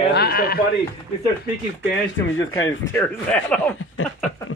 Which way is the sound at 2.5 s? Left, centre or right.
Centre.